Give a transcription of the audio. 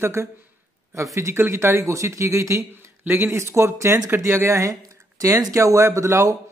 तक फिजिकल की तारीख घोषित की गई थी, लेकिन इसको अब चेंज कर दिया गया है। चेंज क्या हुआ है, बदलाव।